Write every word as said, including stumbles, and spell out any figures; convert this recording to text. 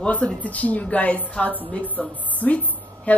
We'll also be teaching you guys how to make some sweet.